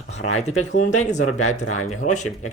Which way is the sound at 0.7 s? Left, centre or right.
Left.